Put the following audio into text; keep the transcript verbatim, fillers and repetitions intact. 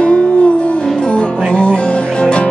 Ooh.